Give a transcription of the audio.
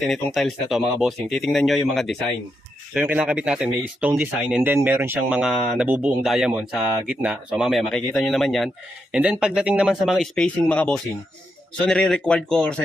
Itong tiles na to, mga bossing, titingnan nyo yung mga design. So yung kinakabit natin, may stone design and then meron siyang mga nabubuong diamond sa gitna. So mamaya makikita nyo naman yan. And then pagdating naman sa mga spacing, mga bossing, so nire-required ko or sa